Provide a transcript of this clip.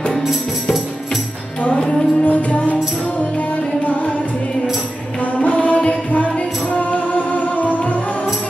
অরণ্য জঙ্গলার মাঝে আমার খান।